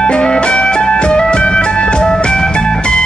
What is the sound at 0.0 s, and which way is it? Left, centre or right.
Music, left.